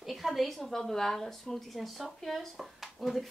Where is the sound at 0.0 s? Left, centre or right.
Centre.